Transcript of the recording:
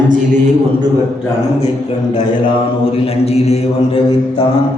அஞ்சிலே ஒன்று பெற்ற அணங்கைக் கண்ட அயலானோரில் அஞ்சிலே ஒன்றை வைத்தான்.